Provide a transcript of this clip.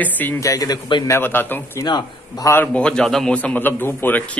Scene क्या है कि देखो भाई मैं बताता हूँ कि ना बाहर बहुत ज्यादा मौसम मतलब धूप हो रखी।